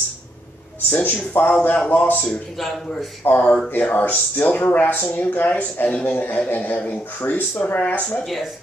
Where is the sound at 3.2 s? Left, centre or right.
Left.